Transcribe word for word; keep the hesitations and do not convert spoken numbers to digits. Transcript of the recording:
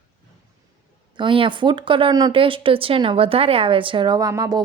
તો અહીંયા ફૂડ કલરનો ટેસ્ટ છે ને વધારે આવે છે રવામાં, બહુ.